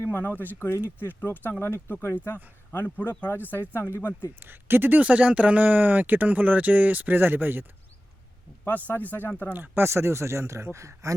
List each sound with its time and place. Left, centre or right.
0.0 s speech: left
1.6 s speech: left
4.4 s speech: right
8.6 s speech: left
9.5 s speech: right